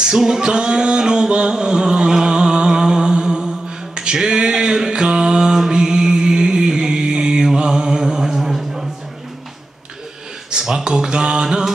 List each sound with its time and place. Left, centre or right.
0.0 s a sound: centre
10.6 s mantra: centre
11.4 s music: centre